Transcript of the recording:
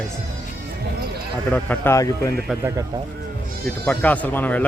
అక్కడ ఒక కట్ట ఆగిపోయింది, పెద్ద కట్ట. ఇటు పక్క అసలు మనం వెళ్ళ.